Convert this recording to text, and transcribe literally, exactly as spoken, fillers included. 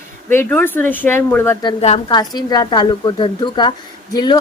વેડોળ, સુરત શહેર, મૂળ વતન ગામ કાસિન્દ્રા, તાલુકો ધંધુકા, જિલ્લો.